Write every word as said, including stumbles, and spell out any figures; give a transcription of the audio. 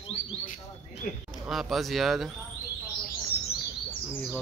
Rapaziada.